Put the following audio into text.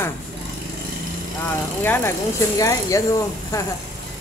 Con gái này cũng xinh gái dễ thương.